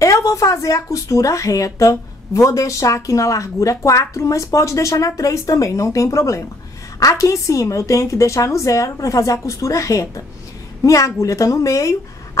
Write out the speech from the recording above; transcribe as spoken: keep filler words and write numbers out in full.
Eu vou fazer a costura reta, vou deixar aqui na largura quatro, mas pode deixar na três também, não tem problema. Aqui em cima, eu tenho que deixar no zero pra fazer a costura reta. Minha agulha tá no meio.